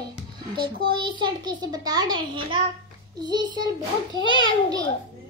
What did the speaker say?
देखो ये सर कैसे बता रहे हैं ना, ये सर बहुत है अंधे।